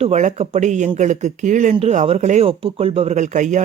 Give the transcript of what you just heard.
வழக்கப்படி எங்களுக்கு கீழென்று அவர்களே ஒப்புக்கொள்பவர்கள் கையால்.